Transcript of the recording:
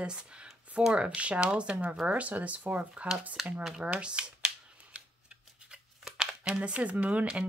This Four of Shells in reverse, or this Four of Cups in reverse. And this is Moon in